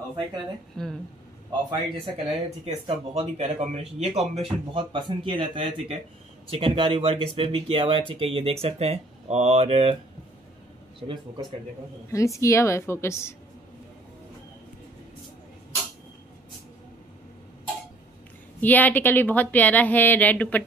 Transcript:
Off white colour है, of white जैसा colour है, ठीक है। इसका बहुत ही प्यारा कॉम्बिनेशन, ये कॉम्बिनेशन बहुत पसंद किया जाता है, ठीक है। चिकनकारी वर्क इस पे भी किया हुआ है, ठीक है, ये देख सकते हैं। और चलिए फोकस कर देगा, हमने किया हुआ है फोकस। ये आर्टिकल भी बहुत प्यारा है, रेड दुपट्टा।